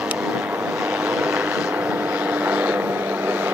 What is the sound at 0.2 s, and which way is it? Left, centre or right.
Vehicle, centre.